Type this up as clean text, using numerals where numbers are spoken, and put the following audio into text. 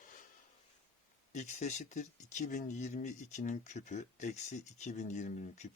X eşittir 2022'nin küpü eksi 2020'nin küpü.